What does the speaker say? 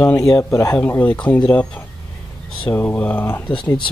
On it yet, but I haven't really cleaned it up. So this needs